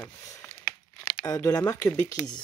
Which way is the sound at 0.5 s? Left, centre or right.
Left.